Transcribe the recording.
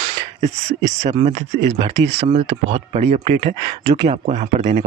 इस भर्ती से संबंधित बहुत बड़ी अपडेट है जो कि आपको यहाँ पर देने का।